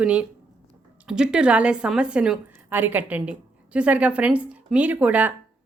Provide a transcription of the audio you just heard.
జుట్టు రాలే సమస్యను అరికట్టండి. చూసారుగా ఫ్రెండ్స్, మీరు కూడా.